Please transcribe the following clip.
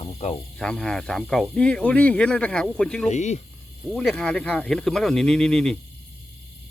39 35 39นี่โอ้นี่เห็นอะไรต่างหากโอ้คนชิงลุก เฮ้ย โอ้เลข5เลข5เห็นขึ้นมาแล้วนี่นี่นี่นี่นี่